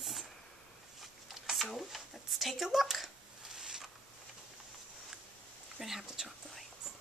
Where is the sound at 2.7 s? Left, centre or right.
Centre.